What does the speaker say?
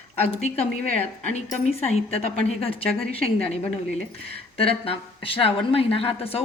अगदी कमी वेळात आणि कमी साहित्यात आपण हे घरच्या घरी शेंगदाणे बनवलेले आहेत. तर आता श्रावण महिना हा तसा.